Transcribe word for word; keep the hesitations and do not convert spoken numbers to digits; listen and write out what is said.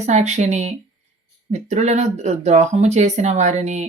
సాక్షిని, మిత్రులను ద్రోహము చేసిన వారిని.